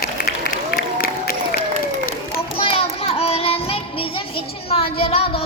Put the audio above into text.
Okuma yazma öğrenmek bizim için macera dolu.